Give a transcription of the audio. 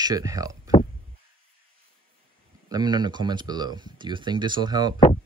Should help. Let me know in the comments below. Do you think this will help?